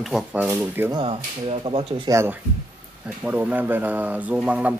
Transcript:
Thuộc và nổi tiếng với các bác chơi xe rồi. Đấy, model em về là Rô mang.